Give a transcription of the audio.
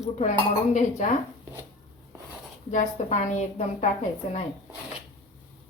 गुठळ्या मोडून घ्यायच्या, जास्त पाणी एकदम टाकायचं नाही.